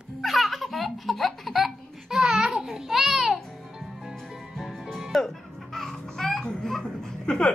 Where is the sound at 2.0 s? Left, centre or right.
Centre.